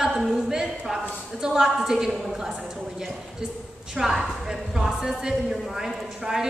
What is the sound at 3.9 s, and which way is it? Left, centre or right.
A woman's voice, centre.